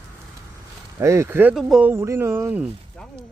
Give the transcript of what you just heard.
에이, 그래도 뭐 우리는.